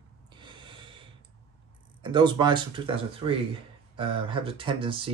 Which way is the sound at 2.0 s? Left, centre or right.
Centre.